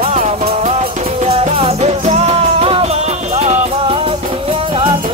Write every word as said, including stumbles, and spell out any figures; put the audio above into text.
Rama Siya Radhe Shyama, Rama Siya Radhe.